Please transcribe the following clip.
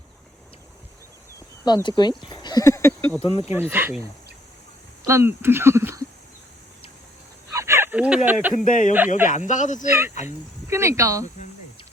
난 찍고잉? 어떤 느낌인지 찾고 있. 난 동영상. 오, 야, 근데 여기 앉아가지고 안. 그니까. 그렇긴 한데.